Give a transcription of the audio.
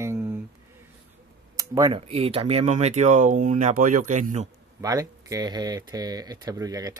Bueno, y también hemos metido un apoyo que es Nu, ¿vale? Que es este Bruja que está.